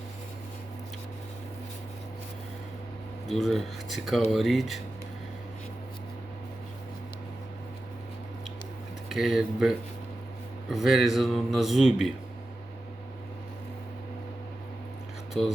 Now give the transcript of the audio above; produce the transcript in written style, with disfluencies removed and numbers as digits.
Дуже цікава річ. Таке якби вирізано на зубі. Хто